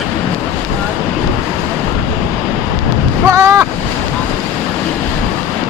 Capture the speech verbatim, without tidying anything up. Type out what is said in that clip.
Ah!